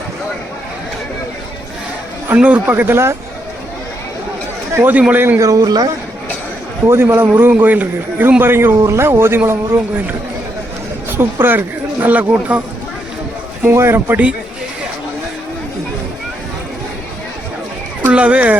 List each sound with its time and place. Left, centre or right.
2.3 s a man's voice: centre
4.7 s speech: right
4.9 s a man's voice: centre
5.4 s speech: right
6.8 s a man's voice: right
11.2 s a man's voice: right
13.6 s a man's voice: right
18.1 s speech: centre